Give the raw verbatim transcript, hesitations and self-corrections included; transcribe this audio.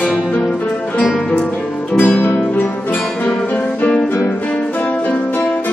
(no speech)